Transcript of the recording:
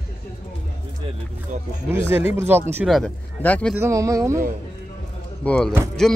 150, 160. 150, 160 yuradi. Dokumentida muammo yo'qmi? Bo'ldi.